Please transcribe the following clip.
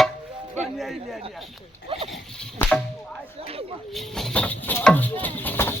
பண்ணியா இல்லையா நீ?